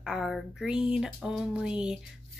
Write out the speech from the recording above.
Our green only.